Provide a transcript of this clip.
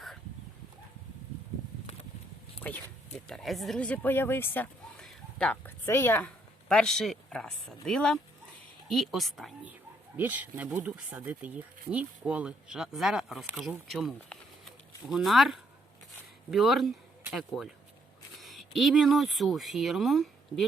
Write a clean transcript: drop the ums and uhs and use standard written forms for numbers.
Ой, вітерець, друзі, появився. Так, це я перший раз садила і останній. Більш не буду садити їх ніколи. Зараз розкажу чому. Гунар Бьорн Еколь. Іменно цю фірму.